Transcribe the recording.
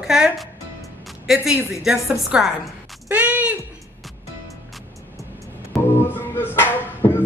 Okay? It's easy. Just subscribe. Beep.